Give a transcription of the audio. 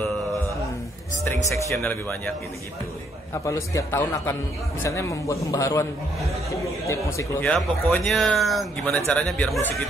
String sectionnya lebih banyak gitu-gitu. Apa lu setiap tahun akan misalnya membuat pembaharuan tiap musik lu? Ya pokoknya gimana caranya biar musik itu